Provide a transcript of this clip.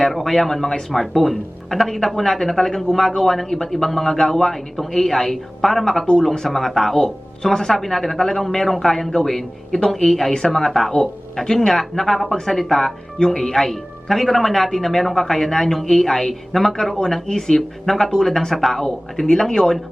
O kaya man mga smartphone. At nakikita po natin na talagang gumagawa ng iba't ibang mga gawain itong AI para makatulong sa mga tao. So masasabi natin na talagang merong kayang gawin itong AI sa mga tao. At yun nga, nakakapagsalita yung AI. Nakita naman natin na merong kakayanan yung AI na magkaroon ng isip ng katulad ng sa tao. At hindi lang yon,